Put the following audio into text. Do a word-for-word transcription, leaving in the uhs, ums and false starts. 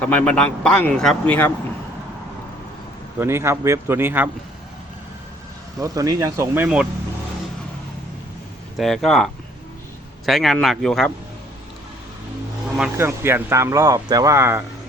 ทำไมมันดังปั้งครับนี่ครับ ตัวนี้ครับเวฟตัวนี้ครับ รถตัวนี้ยังส่งไม่หมด แต่ก็ใช้งานหนักอยู่ครับน้ำมันเครื่องเปลี่ยนตามรอบ แต่ว่า